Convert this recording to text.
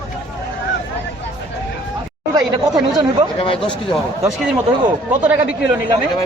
ভাই, এটা কোথায় ওজন হইব? এটা ভাই 10 কেজি হবে। 10 কেজির মতো হইব। কত টাকা বিক্রি হলো নিলামে?